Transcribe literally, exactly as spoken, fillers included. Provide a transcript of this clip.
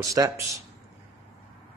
Steps.